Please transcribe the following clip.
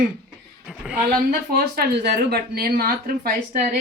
వాళ్ళందరూ 4 స్టార్ చూసారు, బట్ నేను మాత్రం 5 స్టారే.